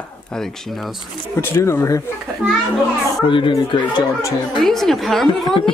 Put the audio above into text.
I think she knows. What you doing over here? Cutting lemons. Well, you're doing a great job, champ. Are you using a power move on me?